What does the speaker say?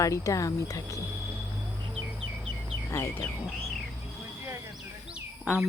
বাড়িটা আমি থাকি। এই দেখো।